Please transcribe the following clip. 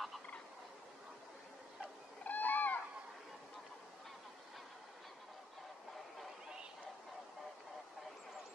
(no speech)